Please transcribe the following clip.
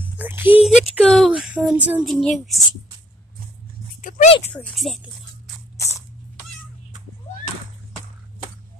Okay, let's go on something else. Like a bridge, for example.